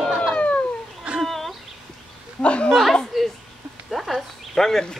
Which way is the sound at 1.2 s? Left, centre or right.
Centre.